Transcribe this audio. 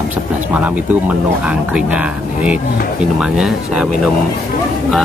11 malam itu menu angkringan. Ini minumannya saya minum.